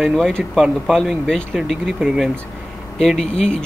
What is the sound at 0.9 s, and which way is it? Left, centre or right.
Speech, centre.